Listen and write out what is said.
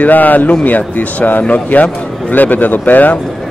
Σειρά Lumia της Nokia, βλέπετε εδώ πέρα.